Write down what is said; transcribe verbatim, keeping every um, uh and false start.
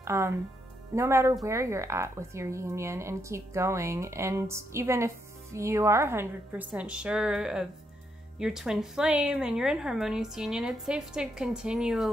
Um, no matter where you're at with your union, and keep going. And even if you are a hundred percent sure of your twin flame and you're in harmonious union, it's safe to continue.